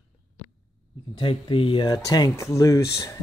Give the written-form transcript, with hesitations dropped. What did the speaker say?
You can take the tank loose.